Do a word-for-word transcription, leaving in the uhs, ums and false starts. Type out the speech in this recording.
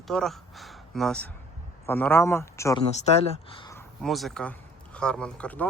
Моніторах у нас панорама, чорна стеля, музика Harman Kardon.